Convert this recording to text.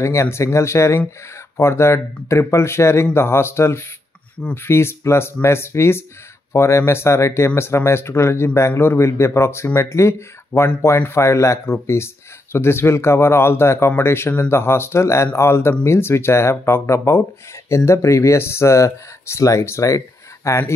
And single sharing. For the triple sharing, the hostel fees plus mess fees for MSRIT, MS Ramaiah Institute of Technology, Bangalore will be approximately 1.5 lakh rupees. So this will cover all the accommodation in the hostel and all the meals which I have talked about in the previous slides, right? And